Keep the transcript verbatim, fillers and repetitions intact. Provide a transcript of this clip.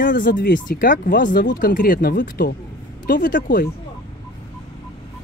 Надо за двести. Как вас зовут конкретно? Вы кто? Кто вы такой?